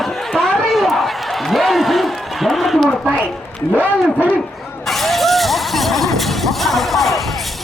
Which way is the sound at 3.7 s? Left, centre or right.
Left.